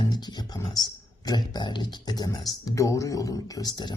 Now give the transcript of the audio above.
Yapamaz, rehberlik edemez, doğru yolu gösteremez.